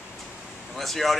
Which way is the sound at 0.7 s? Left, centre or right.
Centre.